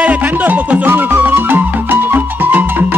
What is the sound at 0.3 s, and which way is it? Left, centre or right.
Music, right.